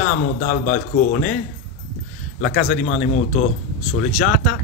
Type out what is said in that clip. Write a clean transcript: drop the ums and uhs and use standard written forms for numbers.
Siamo dal balcone, la casa rimane molto soleggiata.